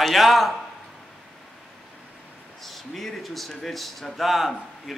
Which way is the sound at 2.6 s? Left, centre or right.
Centre.